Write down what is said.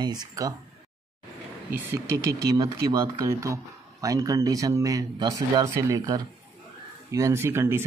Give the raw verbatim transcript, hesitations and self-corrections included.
इसका। इस सिक्के की कीमत की बात करें तो फाइन कंडीशन में दस हज़ार से लेकर U N C condition.